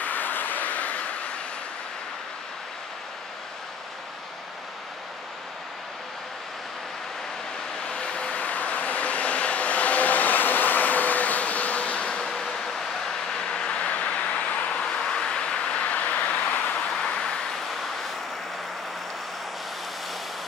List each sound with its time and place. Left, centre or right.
0.0 s vehicle: left
7.8 s vehicle: left
12.2 s vehicle: centre
13.8 s vehicle: left
14.8 s vehicle: centre; by 16.7 s left
17.6 s vehicle: centre